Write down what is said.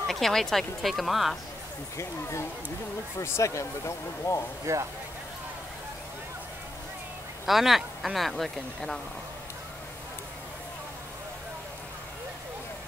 I can't wait till I can take them off. You can't. You can look for a second, but don't look long. Yeah. Oh, I'm not looking at all.